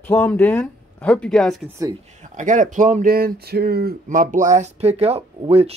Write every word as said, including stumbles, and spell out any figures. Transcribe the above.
Plumbed in. I hope you guys can see. I got it plumbed in to my blast pickup, which